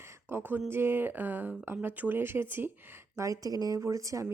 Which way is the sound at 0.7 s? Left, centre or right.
Right.